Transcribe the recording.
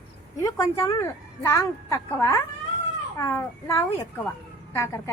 ఇవి కొంచెం లాంగ్ తక్కువ, లావు ఎక్కువ కాకరకాయ.